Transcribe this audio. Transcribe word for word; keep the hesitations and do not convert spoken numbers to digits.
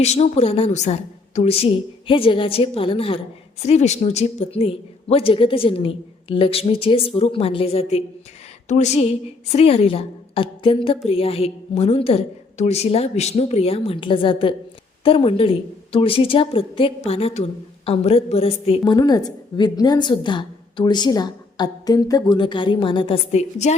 विष्णू पुराणानुसार तुळशी हे जगाचे पालनहार श्री विष्णूची पत्नी व जगतजननी लक्ष्मीचे स्वरूप मानले जाते. तुळशी श्रीहरीला अत्यंत प्रिय आहे, म्हणून तर तुळशीला विष्णुप्रिया म्हटलं जातं. तर मंडळी, तुळशीच्या प्रत्येक पानातून अमृत बरसते, म्हणूनच विज्ञान सुद्धा तुळशीला अत्यंत गुणकारी मानत असते. ज्या